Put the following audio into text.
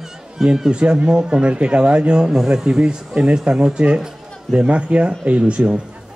Y entusiasmo con el que cada año nos recibís en esta noche de magia e ilusión.